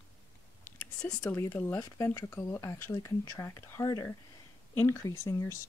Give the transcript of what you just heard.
Systole, the left ventricle will actually contract harder, increasing your